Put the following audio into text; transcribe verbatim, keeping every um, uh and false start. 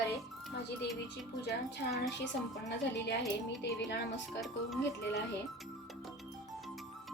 माझी देवीची पूजा छान अशी संपन्न झालेली आहे. मी देवीला नमस्कार करून घेतलेला आहे.